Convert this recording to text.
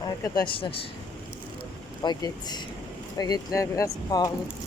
Arkadaşlar, baget. Bagetler biraz pahalı.